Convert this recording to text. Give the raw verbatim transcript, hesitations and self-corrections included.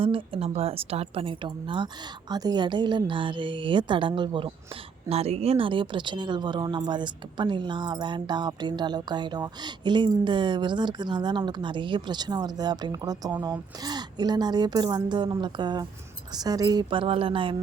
நம்ம ஸ்டார்ட் பண்ணிட்டோம்னா அது இடையில நிறைய தடங்கல் வரும். நிறைய நிறைய பிரச்சனைகள் வரும். நம்ம அதை ஸ்கிப் பண்ணிடலாம், வேண்டாம் அப்படின்ற அளவுக்கு ஆகிடும். இல்லை இந்த விரதம் இருக்கிறதுனால தான் நம்மளுக்கு நிறைய பிரச்சனை வருது அப்படின்னு கூட தோணும். இல்லை நிறைய பேர் வந்து நம்மளுக்கு சரி பரவாயில்ல நான் என்ன.